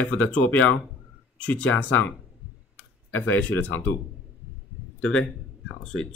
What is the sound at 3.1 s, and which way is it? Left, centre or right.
Speech, left.